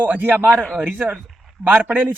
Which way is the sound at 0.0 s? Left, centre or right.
Right.